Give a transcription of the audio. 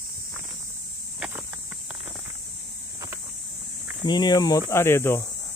미니연못 아래도.